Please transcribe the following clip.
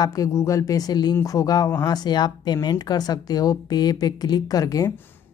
आपके गूगल पे से लिंक होगा, वहाँ से आप पेमेंट कर सकते हो पे पे क्लिक करके।